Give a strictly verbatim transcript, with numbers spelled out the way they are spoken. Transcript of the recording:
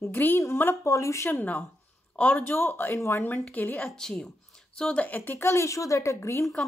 Green मतलब pollution ना हो और जो एनवायरनमेंट के लिए अच्छी हो। So the ethical issue that a green.